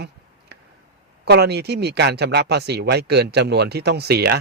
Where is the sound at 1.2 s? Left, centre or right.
Right.